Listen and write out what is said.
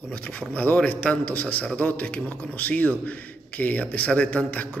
O nuestros formadores, tantos sacerdotes que hemos conocido, que a pesar de tantas